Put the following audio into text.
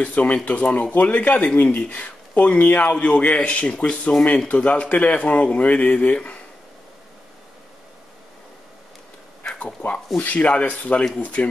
Questo momento sono collegate, quindi ogni audio che esce in questo momento dal telefono, come vedete, ecco qua, uscirà adesso dalle cuffie.